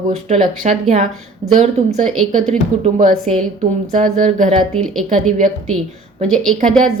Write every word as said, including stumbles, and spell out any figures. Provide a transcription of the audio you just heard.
गोष्ट लक्षात घ्या, जर तुमचं एकत्रित कुटुंब असेल, तुमचा जर घरातील एखादी व्यक्ती म्हणजे एखाद्या.